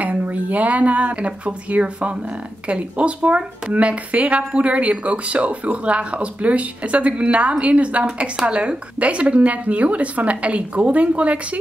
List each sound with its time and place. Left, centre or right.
0.0 s speech: right